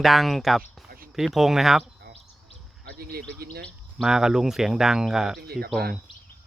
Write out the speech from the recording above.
ดังกับพี่พงษ์นะครับ เอาจิ้งหรีดไปกินไหม มากับลุงเสียงดังกับพี่พงษ์